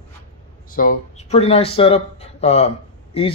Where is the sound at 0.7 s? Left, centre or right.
Left.